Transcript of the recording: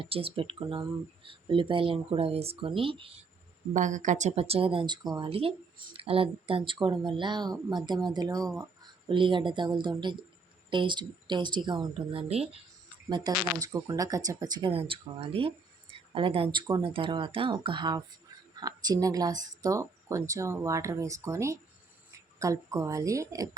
Cut చేసి పెట్టుకున్నాం ఉల్లిపాయలను కూడా వేసుకొని బాగా కచ్చపచ్చగా దంచుకోవాలి. అలా దంచుకోవడం వల్ల మధ్య మధ్యలో ఉల్లిగడ్డ తగులుతుంటే టేస్టీగా ఉంటుందండి. మెత్తగా దంచుకోకుండా కచ్చపచ్చగా దంచుకోవాలి. అలా దంచుకున్న తర్వాత ఒక హాఫ్ చిన్న గ్లాస్తో కొంచెం వాటర్ వేసుకొని కలుపుకోవాలి.